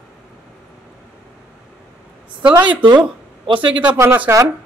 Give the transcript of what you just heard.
Setelah itu, OC kita panaskan.